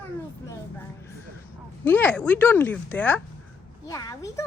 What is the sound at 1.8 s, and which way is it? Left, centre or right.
A woman's voice, centre.